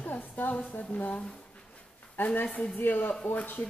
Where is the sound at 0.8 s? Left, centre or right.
Left.